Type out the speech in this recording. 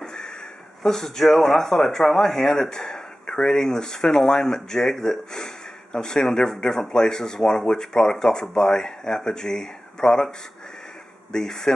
This is Joe, and I thought I'd try my hand at creating this fin alignment jig that I've seen on different places, one of which product offered by Apogee Products, the fin